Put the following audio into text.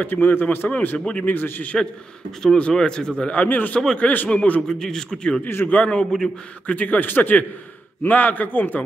Мы на этом остановимся, будем их защищать, что называется, и так далее. А между собой, конечно, мы можем дискутировать. И Зюганова будем критиковать. Кстати, на каком там?